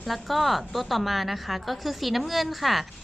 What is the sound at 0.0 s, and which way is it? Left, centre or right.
A woman's voice, centre.